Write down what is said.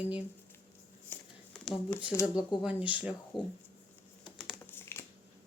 Мабуть, це заблокування шляху.